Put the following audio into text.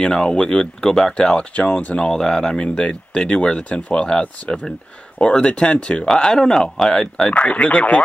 You know, you would go back to Alex Jones and all that. I mean, they do wear the tinfoil hats every, or they tend to. I don't know. They're good people.